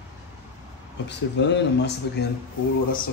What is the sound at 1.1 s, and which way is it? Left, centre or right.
Speech, left.